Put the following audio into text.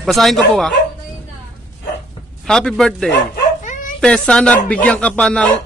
Basahin ko po ah. Happy birthday. Te, sana bigyan ka pa ng